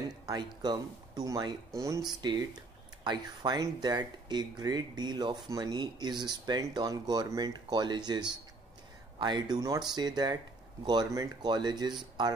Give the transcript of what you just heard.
I come to my own state, I find that a great deal of money is spent on government colleges. I do not say that government colleges are